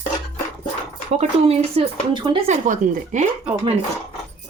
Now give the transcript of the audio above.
ఒక 2 మినిట్స్ ఉంచుకుంటే సరిపోతుంది. మనకి.